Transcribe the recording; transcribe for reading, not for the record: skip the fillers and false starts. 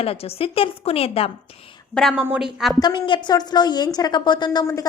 చూసి తెలుసుకునేద్దాం. బ్రహ్మముడి అప్కమింగ్ ఎపిసోడ్స్లో ఏం జరగబోతుందో ముందుగా.